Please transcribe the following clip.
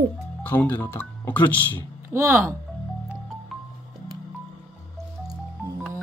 가운데다 딱. 그렇지. 우와.